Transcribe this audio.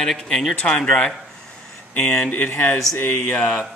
And your time drive, and it has a